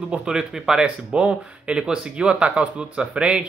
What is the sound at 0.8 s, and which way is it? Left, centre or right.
Speech, right.